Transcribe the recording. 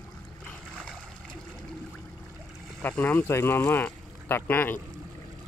ตักน้ำใส่มาม่าตักง่าย